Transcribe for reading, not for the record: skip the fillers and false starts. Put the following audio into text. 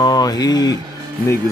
Head. Niggas.